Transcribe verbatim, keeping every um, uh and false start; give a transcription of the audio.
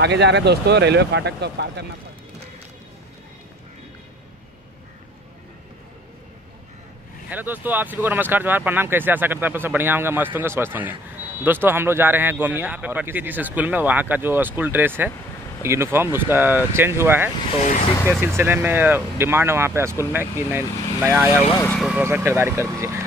आगे जा रहे हैं दोस्तों, रेलवे फाटक को पार करना पड़ा। हेलो दोस्तों, आप सभी को नमस्कार, जोहार, प्रणाम। कैसे आशा करता है आप सब बढ़िया होंगे, मस्त होंगे, स्वस्थ होंगे। दोस्तों हम लोग जा रहे हैं गोमिया, यहाँ पे पढ़ती है जिस स्कूल में, वहाँ का जो स्कूल ड्रेस है, यूनिफॉर्म, उसका चेंज हुआ है। तो उसी के सिलसिले में डिमांड है वहाँ पे स्कूल में कि नहीं नया आया हुआ उसको थोड़ा सा खरीदारी कर दीजिए।